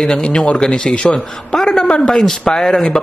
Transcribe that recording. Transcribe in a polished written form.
Ng inyong organization para naman ma-inspire ang iba.